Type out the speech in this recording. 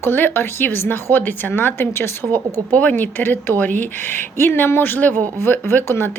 Коли архів знаходиться на тимчасово окупованій території і неможливо виконати